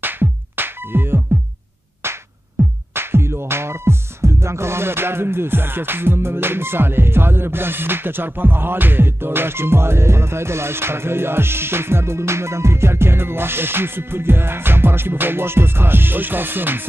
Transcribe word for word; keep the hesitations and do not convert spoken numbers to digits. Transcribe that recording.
Yeah. Kilo Hearts. Dünden kalan rapler dümdüz. Herkes kızının memeleri misali. İthal düzensizlikte çarpan ahali. Git dolaş cimali. Palatay dolaş, Karaköy yaş. Polis nerede olur bilmeden Türk erkeğine dolaş. Eski süpürge, sen paraş gibi folloş göz kaş. O iş kalsın.